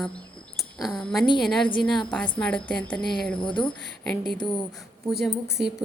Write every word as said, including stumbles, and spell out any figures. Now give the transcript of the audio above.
ಮನಿ ಎನರ್ಜಿನ pass ಮಾಡುತ್ತೆ ಅಂತಲೇ ಹೇಳ್ಬೋದು. ಆ್ಯಂಡ್ ಇದು ಪೂಜೆ ಮುಗಿಸಿ.